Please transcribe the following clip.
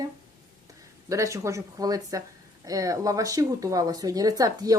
До речі, хочу похвалитися, лаваші готувала сьогодні. Рецепт є.